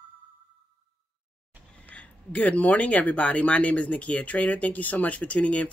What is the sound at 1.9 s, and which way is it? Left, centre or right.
Speech, left.